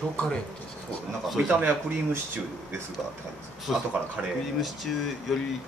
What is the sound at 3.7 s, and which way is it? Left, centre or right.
Speech, centre.